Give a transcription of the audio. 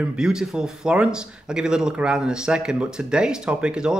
In beautiful Florence. I'll give you a little look around in a second, but today's topic is all